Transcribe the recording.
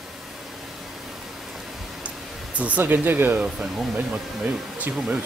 紫色跟这个粉红没什么，没有，几乎没有。